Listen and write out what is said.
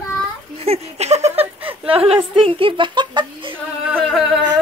Lolo Stinky ba?